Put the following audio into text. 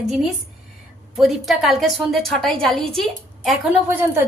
জিনিস, প্রদীপটা কালকে সন্ধ্যে 6টায় জ্বালিয়েছি, এখনও পর্যন্ত।